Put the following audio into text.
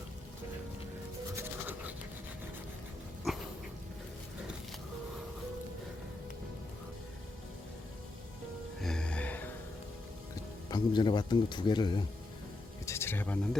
방금 전에 봤던 그 두 개를 채취를 해봤는데.